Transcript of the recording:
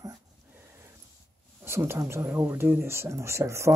Sometimes I overdo this and I start.